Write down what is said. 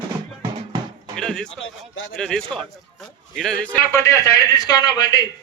ఇడ తీసుకో, ఇడ తీసుకో, ఇడ తీసుకో, కొద్దిగా సైడ్ తీసుకో అన్న బండి.